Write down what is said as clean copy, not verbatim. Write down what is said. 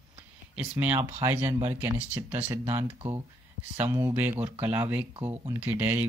इसमें आप हाइजेनबर्ग के अनिश्चितता सिद्धांत को, समूह वेग और कला वेग को, उनके।